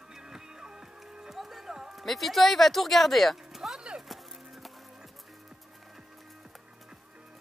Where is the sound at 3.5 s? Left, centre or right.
Centre.